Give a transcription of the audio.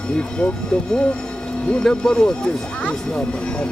І тому буде боротися з нами. А